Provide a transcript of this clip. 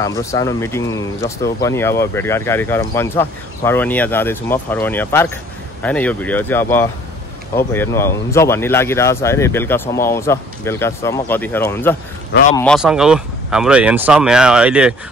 हाम्रो सानो मिटिङ जस्तो पनि अब भेटघाट कार्यक्रम पनि छ। फरवनिया जाँदैछु म, फरवनिया पार्क हैन। यो भिडियो चाहिँ अब होप हेर्नु हुन्छ भन्ने लागिरहेछ हैन। बेलुकासम्म आउँछ, बेलुकासम्म कतिखेर हुन्छ। र मसँग हाम्रो हेन्सम यहाँ अहिले।